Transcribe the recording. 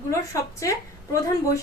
গুলোর সবচেয়ে প্রধান।